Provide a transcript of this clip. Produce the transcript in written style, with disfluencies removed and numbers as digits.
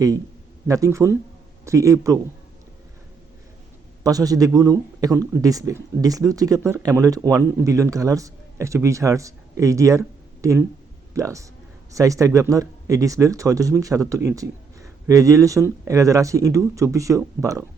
এই nothing phone 3a pro. পাশাপাশি দেখব এখন ডিসপ্লে। ডিসপ্লে হচ্ছে কি আপনার AMOLED 1 billion colours, 120 hertz, HDR 10+। Size থাকবে আপনার এই ডিসপ্লের 6.77 ইঞ্চি, রেজুলেশন 1080 × 2412।